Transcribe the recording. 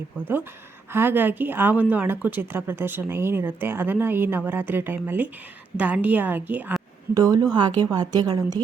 ಹೇಳ್ಬೋದು. ಹಾಗಾಗಿ ಆ ಒಂದು ಅಣಕು ಚಿತ್ರ ಪ್ರದರ್ಶನ ಏನಿರುತ್ತೆ, ಅದನ್ನು ಈ ನವರಾತ್ರಿ ಟೈಮಲ್ಲಿ ದಾಂಡಿಯಾ ಆಗಿ ಡೋಲು ಹಾಗೆ ವಾದ್ಯಗಳೊಂದಿಗೆ.